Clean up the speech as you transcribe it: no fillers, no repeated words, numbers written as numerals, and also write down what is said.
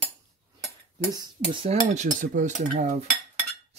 The sandwich is supposed to have